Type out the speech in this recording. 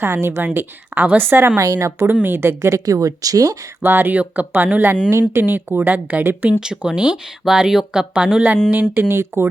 కానివ్వండి, అవసరమైనప్పుడు మీ దగ్గరికి వచ్చి వారి యొక్క పనులన్నింటినీ కూడా గడిపించుకొని వారి యొక్క పనులన్నింటినీ కూడా.